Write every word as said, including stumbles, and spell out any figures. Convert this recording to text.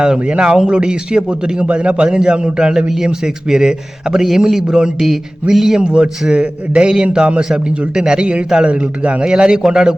ஏன்னா அவங்களுடைய ஹிஸ்ட்ரியை பொறுத்த வரைக்கும் பார்த்தீங்கன்னா பதினஞ்சாம் நூற்றாண்டில் வில்லியம் ஷேக்ஸ்பியர், அப்புறம் எமிலி புரோன்டி, வில்லியம் வேர்ட்ஸு, டைலியன் தாமஸ் அப்படின்னு சொல்லிட்டு நிறைய எழுத்தாளர்கள் இருக்காங்க. எல்லாரையும் கொண்டாட.